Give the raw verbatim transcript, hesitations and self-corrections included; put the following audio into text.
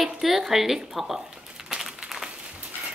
화이트 갈릭 버거.